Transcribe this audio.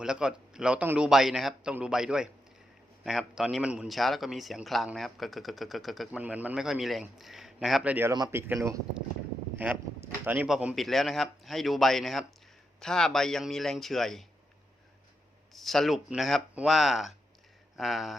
แล้วก็เราต้องดูใบนะครับ ต้องดูใบด้วย นะครับ ตอนนี้มันหมุนช้าแล้วก็มีเสียงคลางนะครับกกกกกกกมันเหมือนมันไม่ค่อยมีแรง นะครับ แล้วเดี๋ยวเรามาปิดกันดู นะครับ ตอนนี้พอผมปิดแล้วนะครับ ให้ดูใบนะครับ ถ้าใบยังมีแรงเฉื่อย สรุปนะครับว่า